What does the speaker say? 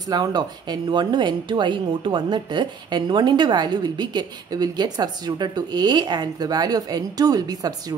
മനസ്സിലാവുണ്ടോ? N1-ഉം N2 ആയി ഇങ്ങോട്ട് വന്നിട്ട് N1-ന്റെ value will get substituted to A and the value of N2 will be substituted.